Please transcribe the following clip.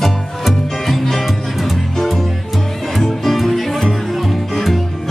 (no speech)